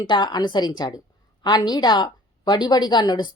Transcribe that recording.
అనుసరించాడు. ఆ నీడ వడివడిగా నడుస్తూ.